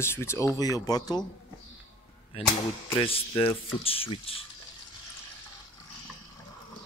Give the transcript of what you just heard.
Switch over your bottle and you would press the foot switch.